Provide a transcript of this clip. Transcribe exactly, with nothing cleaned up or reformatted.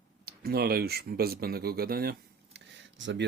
No ale już bez zbędnego gadania. Zabieram.